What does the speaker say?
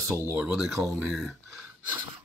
Lord, what do they call him here?